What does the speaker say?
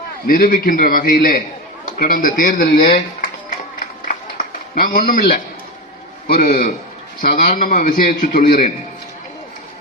நிரூபிக்கின்ற வகையிலே கடந்த தேர்தலிலே நாம் ஒண்ணுமில்லை, ஒரு சாதாரணமாக விஷயத்தை சொல்கிறேன்.